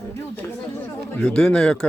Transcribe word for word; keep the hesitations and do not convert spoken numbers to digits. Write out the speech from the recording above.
Людина, яка